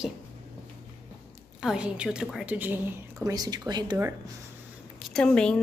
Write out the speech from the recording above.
Aqui. Ó, gente, outro quarto de começo de corredor, que também